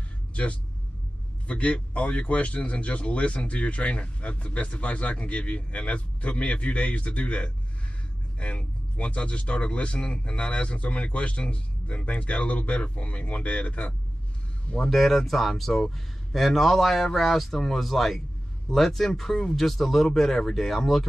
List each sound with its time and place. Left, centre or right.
0.3 s vehicle: left
1.5 s speech: left
14.9 s speech: centre